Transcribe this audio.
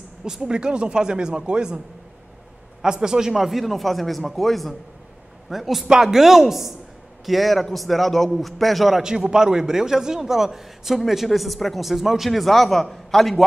Os publicanos não fazem a mesma coisa? As pessoas de má vida não fazem a mesma coisa? Né? Os pagãos, que era considerado algo pejorativo para o hebreu, Jesus não estava submetido a esses preconceitos, mas utilizava a linguagem.